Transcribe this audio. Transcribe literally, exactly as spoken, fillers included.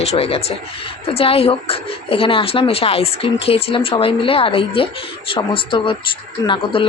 হয়ে গেছে। তো যাই হোক, এখানে আসলাম, এসে আইসক্রিম খেয়েছিলাম সবাই মিলে। আর এই যে সমস্ত নাগরদোলা।